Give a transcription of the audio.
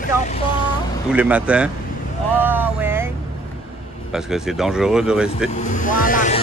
Enfants. Tous les matins ? Oh, ouais. Parce que c'est dangereux de rester. Voilà.